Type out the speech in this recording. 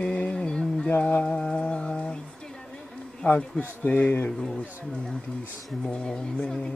Agus Delos in this moment.